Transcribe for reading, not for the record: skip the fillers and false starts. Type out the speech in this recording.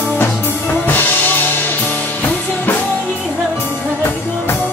寂寞，带走的遗憾太多。